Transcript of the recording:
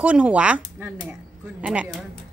ขึ้นหัว นั่นแหละขึ้น นั่นแหละ หัวเดี๋ยว